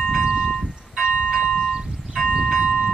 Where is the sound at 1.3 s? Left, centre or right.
Centre.